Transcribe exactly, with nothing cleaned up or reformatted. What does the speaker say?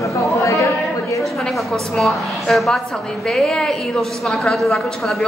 Kao kolege po dječjima nekako smo bacali ideje i došli smo na kraju do zaključka da bi